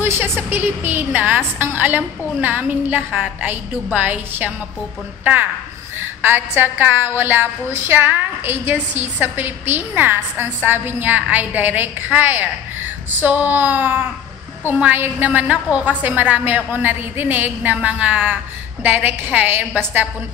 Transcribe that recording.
Siya sa Pilipinas, ang alam po namin lahat ay Dubai siya mapupunta. At saka wala po siyang agency sa Pilipinas. Ang sabi niya ay direct hire. So, pumayag naman ako kasi marami ako naririnig na mga direct hire. Basta punta